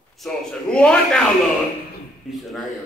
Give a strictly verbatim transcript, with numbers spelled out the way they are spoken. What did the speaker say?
Saul said, who art thou, Lord? He said, I am.